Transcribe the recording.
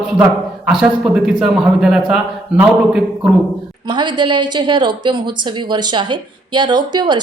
सुद्धा अशाच पद्धतीचा महाविद्यालयाचा नावलौकिक करू. महाविद्यालयाचे हे रौप्य महोत्सवी वर्ष आहे. या रौप्य वर्ष.